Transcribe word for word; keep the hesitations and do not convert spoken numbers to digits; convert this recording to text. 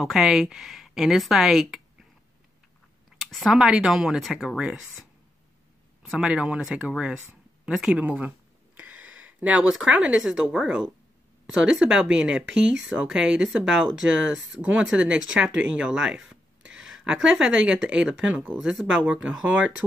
Okay? And it's like somebody don't want to take a risk. Somebody don't want to take a risk. Let's keep it moving. Now, what's crowning this is the world. So this is about being at peace, okay? This is about just going to the next chapter in your life. I clarify that you got the Eight of Pentacles. This is about working hard